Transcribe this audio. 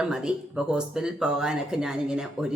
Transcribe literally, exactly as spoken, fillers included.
മതി. അപ്പോൾ ഹോസ്പിറ്റലിൽ പോകാനൊക്കെ ഞാനിങ്ങനെ ഒരു.